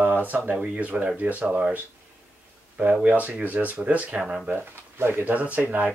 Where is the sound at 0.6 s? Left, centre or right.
Right.